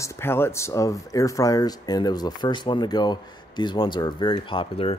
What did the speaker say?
Pallets of air fryers, and it was the first one to go. These ones are very popular.